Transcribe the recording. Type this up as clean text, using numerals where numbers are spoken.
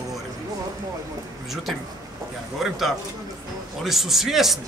Govorim. Međutim, ja ne govorim tako. Oni su svjesni.